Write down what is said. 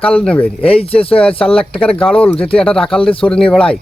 রাখাল নেবে। এই যে 4 লাখ টাকার গাড়ল যেটি একটা রাখাল চড়ে নিয়ে বেড়ায়।